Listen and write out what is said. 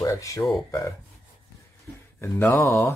Ek sjoper. Na.